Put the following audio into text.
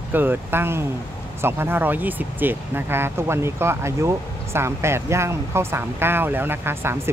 เกิดตั้ง 2527 นะคะ ทุกวันนี้ก็อายุ 38 ย่างเข้า 39 แล้วนะคะ